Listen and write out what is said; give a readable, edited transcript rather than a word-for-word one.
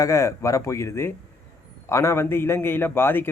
வரப்போகிறது. ஆனால் வந்து இலங்கையில் பாதிக்க.